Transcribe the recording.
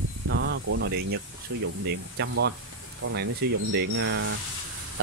Nó của nội địa Nhật, sử dụng điện 100V. Con này nó sử dụng điện.